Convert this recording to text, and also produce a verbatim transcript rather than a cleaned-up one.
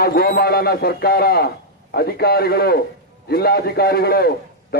ಗೋಮಾಳನ ಸರ್ಕಾರ, ಅಧಿಕಾರಿಗಳು, ಜಿಲ್ಲಾಧಿಕಾರಿಗಳು.